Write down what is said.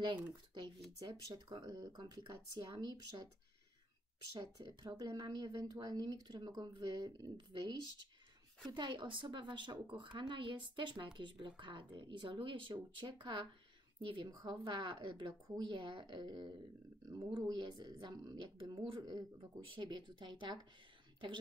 Lęk tutaj widzę przed komplikacjami, przed problemami ewentualnymi, które mogą wyjść. Tutaj osoba Wasza ukochana też ma jakieś blokady, izoluje się, ucieka, nie wiem, chowa, blokuje, muruje, jakby mur wokół siebie tutaj, tak? Także